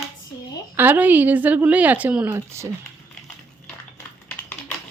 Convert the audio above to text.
আছে। আর ওই ইরেজারগুলোই আছে মনে হচ্ছে।